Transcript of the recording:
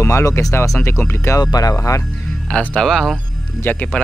Lo malo que está bastante complicado para bajar hasta abajo, ya que para